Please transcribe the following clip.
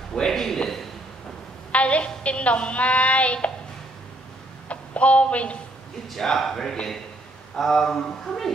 Where do you live? I live in Đồng Nai province. Good job, very good. How many